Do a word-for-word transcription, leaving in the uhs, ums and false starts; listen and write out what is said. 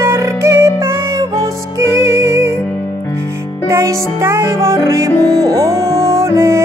Järgi päevaski täis taeva rõõmu.